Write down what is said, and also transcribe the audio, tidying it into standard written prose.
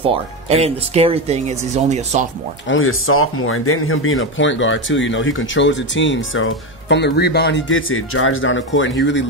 Far. And the scary thing is he's only a sophomore. Only a sophomore, and then him being a point guard too, you know, he controls the team. So from the rebound, he gets it, drives down the court, and he really